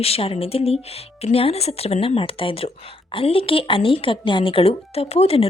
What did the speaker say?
ನೈಮಿಷಾರಣ್ಯದಲ್ಲಿ ಜ್ಞಾನಸತ್ರವನ್ನು ಮಾಡ್ತಾಯಿದ್ರು. ಅಲ್ಲಿಗೆ ಅನೇಕ ಜ್ಞಾನಿಗಳು, ತಪೋಧನರು.